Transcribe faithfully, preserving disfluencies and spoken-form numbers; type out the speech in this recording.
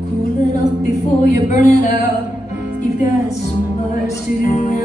Cool it off before you burn it out. You've got so much to do.